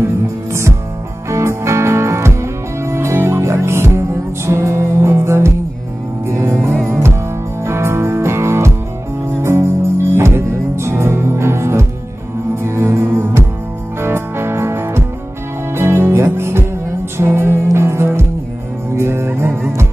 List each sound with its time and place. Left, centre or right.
0.0 s music: right
7.6 s music: right